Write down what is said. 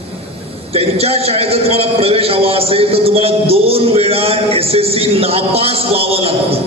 त्यांच्या शाळेत जर तुम्हाला प्रवेश हवा असेल तर तुम्हाला 2 वेळा SSC नापास व्हावं लागतं.